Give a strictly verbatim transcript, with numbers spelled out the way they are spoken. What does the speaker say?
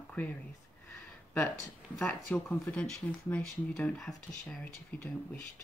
Queries. But that's your confidential information. You don't have to share it if you don't wish to.